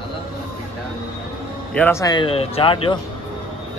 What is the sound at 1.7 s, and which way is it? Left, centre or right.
A man's voice, centre.